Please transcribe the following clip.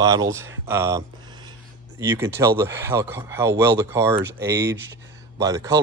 Bottles. You can tell how well the car is aged by the color.